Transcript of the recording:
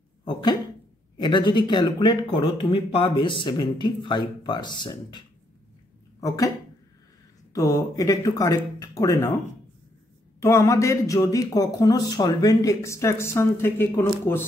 ওকে, এটা যদি ক্যালকুলেট করো তুমি পাবে 75%। ওকে, তো এটা একটু কারেক্ট করে নাও। তো আমাদের যদি কখনো সলভেন্ট এক্সট্রাকশন থেকে কোনো